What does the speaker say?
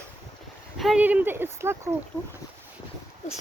Her yerim de ıslak oldu.